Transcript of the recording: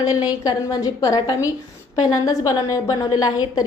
नाही, कारण म्हणजे पराठा मी पहिल्यांदाच बनवलेला आहे. तरी.